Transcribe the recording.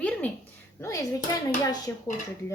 Вірний. Ну і, звичайно, я ще хочу для.